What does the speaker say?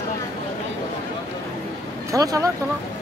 चलो चलो चलो।